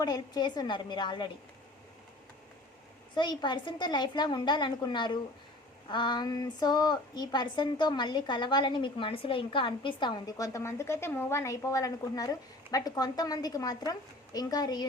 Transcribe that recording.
కూడా హెల్ప్ చేస్తున్నారు మీరు ఆల్రెడీ. సో ఈ పర్సన్తో లైఫ్ లాంగ్ ఉండాలనుకున్నారు. సో ఈ పర్సన్తో మళ్ళీ కలవాలని మీకు మనసులో ఇంకా అనిపిస్తూ ఉంది. కొంతమందికి అయితే మూవ్ ఆన్ అయిపోవాలనుకుంటున్నారు, బట్ కొంతమందికి మాత్రం ఇంకా.